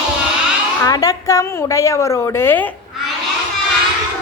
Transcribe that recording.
அடக்கம் உடையவரோடு.